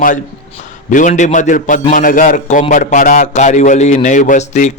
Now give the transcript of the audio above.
भिवंडीमधील पद्मनगर, कोंबडपाडा, कारिवली, नवी बस्ती,